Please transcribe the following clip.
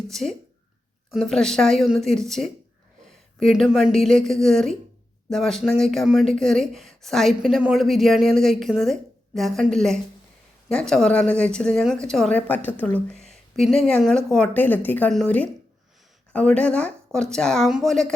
തിരിച്ച് ഒന്ന് ഫ്രഷായി ഒന്ന് തിരിച്ച് വീണ്ടും വണ്ടിയിലേക്ക് കയറി. ഇതാ ഭക്ഷണം കഴിക്കാൻ വേണ്ടി കയറി. സായിപ്പിന്റെ മോള് ബിരിയാണിയാണ് കഴിക്കുന്നത്. ഇതാ കണ്ടില്ലേ, ഞാൻ ചോറാണ് കഴിച്ചത്. ഞങ്ങൾക്ക് ചോറേ പറ്റത്തുള്ളൂ. പിന്നെ ഞങ്ങൾ കോട്ടയിലെത്തി, കണ്ണൂർ. അവിടെ അതാ കുറച്ച് ആകുമ്പോലെയൊക്കെ.